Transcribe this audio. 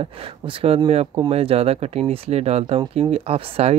उसके बाद में आपको मैं ज़्यादा कटिंग इसलिए डालता हूँ क्योंकि आप साइड।